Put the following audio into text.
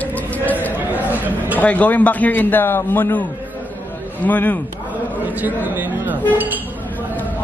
Okay, going back here in the menu. Menu. Check the menu na.